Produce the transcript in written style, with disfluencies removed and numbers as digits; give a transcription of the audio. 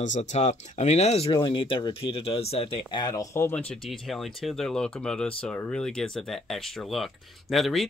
As the top. I mean, that is really neat that Rapido does that. They add a whole bunch of detailing to their locomotives, so it really gives it that extra look. Now, the